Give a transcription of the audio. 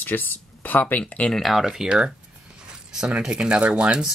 Just popping in and out of here. So I'm going to take another one.